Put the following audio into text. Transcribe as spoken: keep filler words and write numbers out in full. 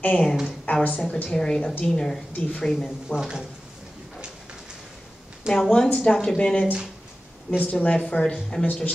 And our Secretary of Diener, Dee Freeman. Welcome. Now, once Doctor Bennett, Mister Ledford, and Mister